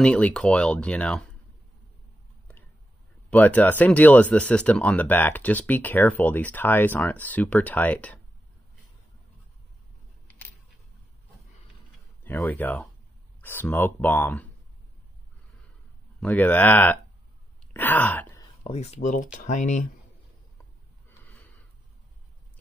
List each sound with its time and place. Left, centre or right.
0.0 s speech: centre
3.3 s speech: centre
12.2 s speech: centre
16.2 s speech: centre
17.7 s a sound: centre
18.6 s speech: left